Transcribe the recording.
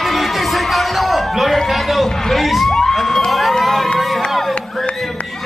Birthday, Sir Carlo! Blow your candle, please. All right, there you have it. Birthday of DJ.